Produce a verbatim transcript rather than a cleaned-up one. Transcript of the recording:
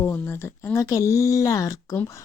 പോകുന്നത്. ഞങ്ങൾക്ക് എല്ലാവർക്കും.